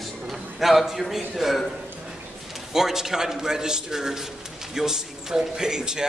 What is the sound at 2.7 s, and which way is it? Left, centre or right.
A man's voice, centre.